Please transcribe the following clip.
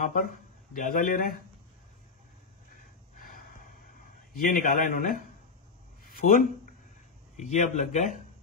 पर जायजा ले रहे हैं। ये निकाला इन्होंने फोन, ये अब लग गए।